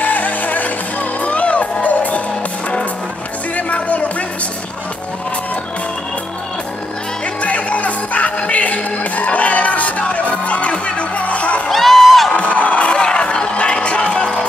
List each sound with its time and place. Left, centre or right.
0.0 s music: left
3.5 s music: left
7.4 s music: left
11.7 s music: centre
12.3 s music: left
12.8 s music: left